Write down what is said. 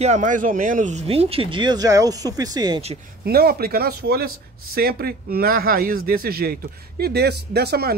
A mais ou menos 20 dias já é o suficiente. Não aplica nas folhas, sempre na raiz desse jeito. E dessa maneira.